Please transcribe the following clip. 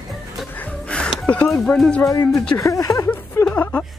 Look, Brendan's riding the giraffe.